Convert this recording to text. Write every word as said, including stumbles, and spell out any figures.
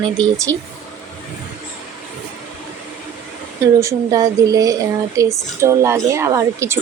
দিয়েছি। রসুনটা দিলে টেস্টও লাগে, আবার কিছু।